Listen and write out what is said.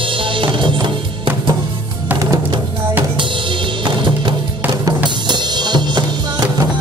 나의 인생, 나의 인생. 당신만.